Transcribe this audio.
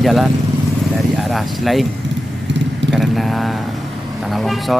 Jalan dari arah Silaing karena tanah longsor.